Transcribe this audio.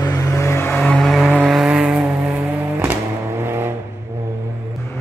(no speech)